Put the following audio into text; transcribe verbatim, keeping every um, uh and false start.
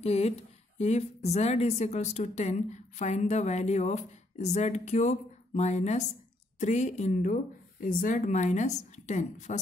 Eight. If z is equals to ten, find the value of z cube minus three into z minus ten. First.